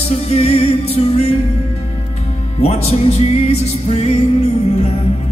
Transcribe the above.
Of victory, watching Jesus bring new life.